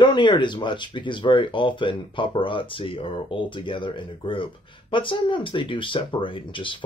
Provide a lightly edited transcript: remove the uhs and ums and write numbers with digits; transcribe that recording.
Don't hear it as much because very often paparazzi are all together in a group, but sometimes they do separate and just